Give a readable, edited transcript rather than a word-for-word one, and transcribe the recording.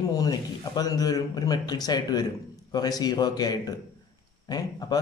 3 ഞെക്കി. അപ്പോൾ അതെന്ത് വരും? ഒരു മെട്രിക്സ് ആയിട്ട് വരും, കുറേ സീറോ ഒക്കെ ആയിട്ട്. അപ്പോൾ.